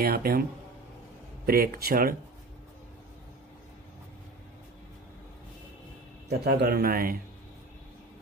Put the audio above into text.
यहाँ पे हम प्रेक्षण तथा गणनाएं।